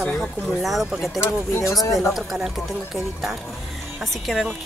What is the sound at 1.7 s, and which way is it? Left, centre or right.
Speech, left.